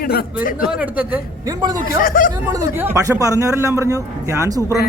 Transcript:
വരുന്നവരടുത്തൊക്കെ നിവിൻ പോളി നോക്കിയോ, നിവിൻ പോളി നോക്കിയോ. പക്ഷെ പറഞ്ഞവരെല്ലാം പറഞ്ഞു ധ്യാൻ സൂപ്പറാണ്.